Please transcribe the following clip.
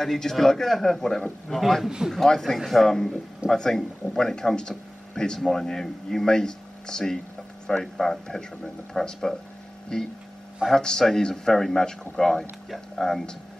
And he'd just be like, yeah, whatever. I think when it comes to Peter Molyneux, you may see a very bad picture of him in the press, but I have to say he's a very magical guy. Yeah. And